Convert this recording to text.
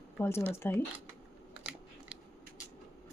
Pearls కూడా వస్తాయి.